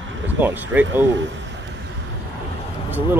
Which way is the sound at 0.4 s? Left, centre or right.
Centre.